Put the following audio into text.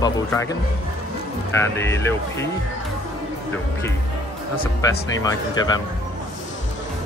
Bubble Dragon and the little P. Little P. That's the best name I can give him.